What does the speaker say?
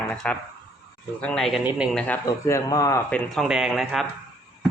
นะครับ ดูข้างในกันนิดนึงนะครับ ตัวเครื่องหม้อเป็นทองแดงนะครับ